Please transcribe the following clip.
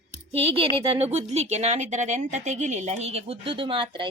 ಹೀಗೇನೆ ಇದನ್ನು ಗುದ್ಲಿಕ್ಕೆ, ನಾನಿದ್ರದ್ದು ಎಂತ ತೆಗಿಲಿಲ್ಲ, ಹೀಗೆ ಗುದ್ದುದು ಮಾತ್ರ.